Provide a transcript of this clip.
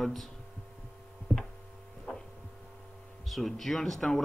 So do you understand what